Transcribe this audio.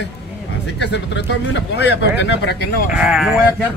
Así que se lo trató una con ella, porque no, para que no voy a quedar.